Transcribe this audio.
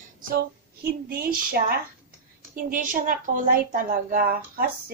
So, hindi siya nakulay talaga kasi.